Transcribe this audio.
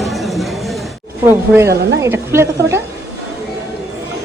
পুরো ঘুরে গেল না? এটা খুলে তো ওটা।